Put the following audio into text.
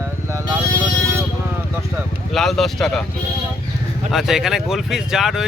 লালগুলো হচ্ছে কি আপনার 10 টাকা করে। লাল 10 টাকা। আচ্ছা, এখানে গোলফিশ যা রয়েছে।